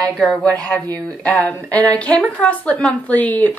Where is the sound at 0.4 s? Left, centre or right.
Centre.